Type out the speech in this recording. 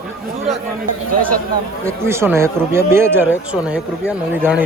2101 રૂપિયા, 2101 રૂપિયા નવી ધાણી.